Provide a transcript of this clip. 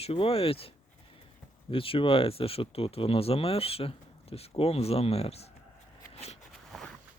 Відчувається, що тут воно замерзше, тобто ком замерз.